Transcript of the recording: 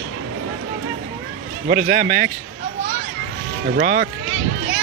What is that, Max? A rock. A rock? Yeah.